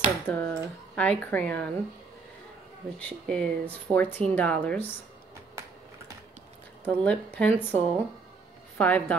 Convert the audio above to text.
Of the eye crayon, which is $14. The lip pencil, $5.